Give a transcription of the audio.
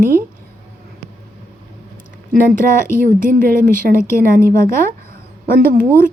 ನಂತರ ಈ ಉದ್ದಿನಬೇಳೆ ಮಿಶ್ರಣಕ್ಕೆ ನಾನಿವಾಗ ಒಂದು 3